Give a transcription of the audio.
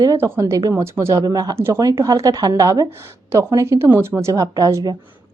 দেবে, তখন দেখবে মুচমুচে হবে। মানে যখন একটু হালকা ঠান্ডা হবে তখনই কিন্তু মুচমুচে ভাবটা আসবে।